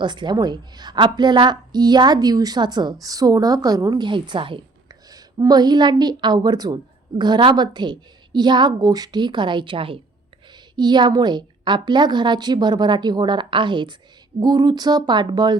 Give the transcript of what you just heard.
असल्यामुळे आपल्याला या दिवसाचं सोनं करून घ्यायचं आहे. महिलांनी आवर्जून घरामध्ये ह्या गोष्टी करायच्या आहे. यामुळे आपल्या घराची भरभराटी होणार आहेच. गुरुचं पाठबळ.